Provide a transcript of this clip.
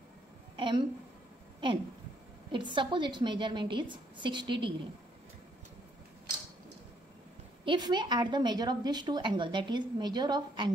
MN. Suppose its measurement is 60 degree. If we add the measure of these two angles, that is measure of angle.